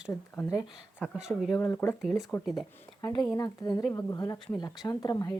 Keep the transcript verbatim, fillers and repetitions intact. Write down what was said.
ಅಂದರೆ ಸಾಕಷ್ಟು ವೀಡಿಯೋಗಳಲ್ಲಿ ಕೂಡ ತಿಳಿಸ್ಕೊಟ್ಟಿದ್ದೆ. ಅಂದರೆ ಏನಾಗ್ತದೆ ಅಂದರೆ, ಇವಾಗ ಗೃಹಲಕ್ಷ್ಮಿ ಲಕ್ಷಾಂತರ ಮಹಿಳೆ.